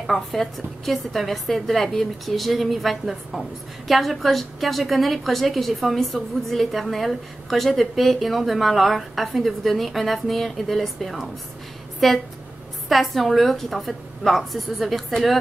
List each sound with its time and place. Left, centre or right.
0.0 s a woman's voice: centre